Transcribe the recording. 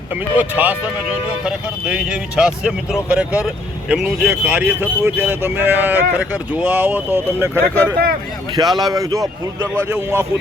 મિત્રો, છાશ તમે જોઈ લો, ખરેખર દહીં જેવી છાશ છે મિત્રો. ખરેખર એમનું જે કાર્ય થતું હોય ત્યારે તમે ખરેખર જોવા આવો તો તમને ખરેખર ખ્યાલ આવે. જો ફૂલ દરવાજે હું આખું.